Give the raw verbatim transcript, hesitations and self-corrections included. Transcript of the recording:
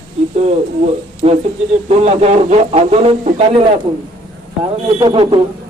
इथं व- वसईचे जे टोल नाक्यावर जो आंदोलन पुकारलेलं आहे आपण, कारण एकच होतं.